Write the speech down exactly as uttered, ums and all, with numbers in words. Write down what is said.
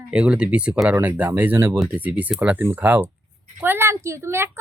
এগুলোতে বিচি কলার অনেক দাম, এই জন্য বলতেছি বিচি কলা তুমি খাও। কইলাম কি তুমি এক।